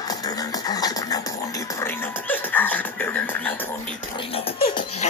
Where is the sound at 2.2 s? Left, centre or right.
Centre.